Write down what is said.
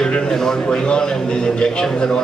Children and all going on, and these injections and all.